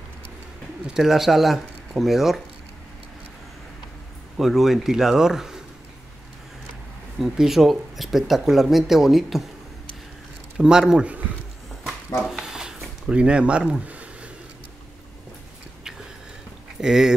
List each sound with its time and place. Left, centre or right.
0.8 s speech: centre
4.4 s speech: centre
7.2 s speech: centre
10.6 s speech: centre
12.2 s a sound: centre
13.0 s speech: centre
16.8 s speech: centre